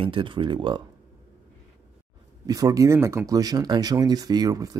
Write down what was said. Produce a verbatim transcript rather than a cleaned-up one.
Painted really well. Before giving my conclusion, I'm showing this figure with the